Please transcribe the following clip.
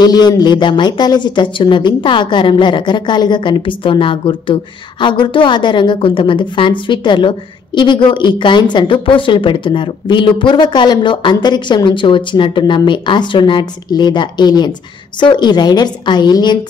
Alien లేదా mythology touch ఉన్న వింత ఆకారంలా రకరకాలుగా కనిపిస్తోన్న ఆ గుర్తు ఆధారంగా కొంతమంది ఫ్యాన్స్ ట్విట్టర్లో ఇవిగో ఈ కాయిన్స్ అంటూ పోస్టులు పెడుతున్నారు. వీళ్ళు పూర్వకాలంలో అంతరిక్షం నుంచి వచ్చినట్టు నమ్మే ఆస్ట్రోనాట్స్ లేదా ఏలియన్స్. సో ఈ రైడర్స్ ఆ ఏలియన్స్.